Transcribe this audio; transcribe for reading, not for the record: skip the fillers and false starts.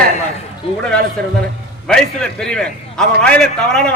உன் கூட வேலை செய்யறது தானே, வயசுல பெரியவன், அவன் வாயில தவறான.